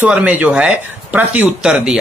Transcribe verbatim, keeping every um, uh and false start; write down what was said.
स्वर में जो है प्रति उत्तर दिया।